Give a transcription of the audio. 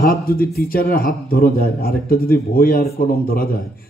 হাত যদি টিচারের হাত ধরা যায়, আর একটা যদি বই আর কলম ধরা যায়।